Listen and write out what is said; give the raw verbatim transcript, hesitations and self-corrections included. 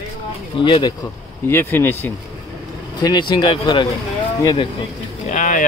ये देखो, ये फिनिशिंग, फिनिशिंग का भी फर्क है। ये देखो क्या यार।